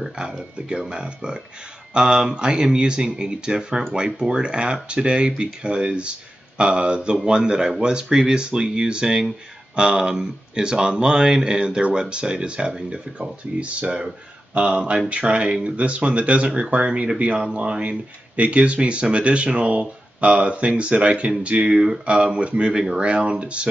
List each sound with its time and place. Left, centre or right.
0.1 s speech: centre
13.6 s speech: right